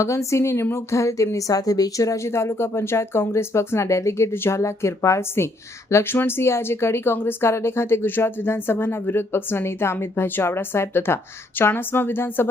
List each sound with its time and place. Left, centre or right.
0.0 s a woman's voice: left